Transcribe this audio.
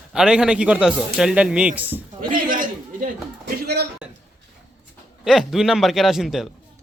আর এখানে কি করতেছো? চাল ডাল মিক্স। 2 নাম্বার কেরাসিন তেল।